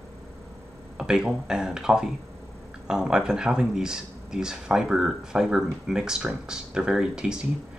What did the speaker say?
A bagel and coffee. I've been having these fiber mixed drinks. They're very tasty.